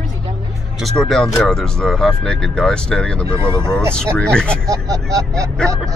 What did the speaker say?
Just go down there. There's the half-naked guy standing in the middle of the road screaming.